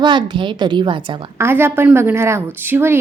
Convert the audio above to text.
अध्याय तरी वाचावा. आज आपण बघणार आहोत.